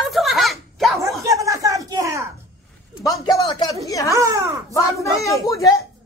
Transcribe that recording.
उठो वहां। क्या हुआ? बमके वाला काम किए हैं। बमके वाला काम किए हैं। हाँ, बात नहीं है बुझे।